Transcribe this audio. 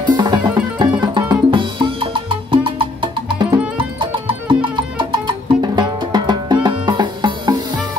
(no speech)